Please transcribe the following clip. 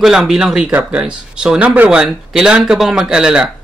Ko lang bilang recap, guys. So, number 1, kailangan ka bang mag-alala?